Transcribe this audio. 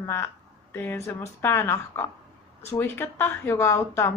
Mä teen semmoista päänahkasuihketta, joka auttaa.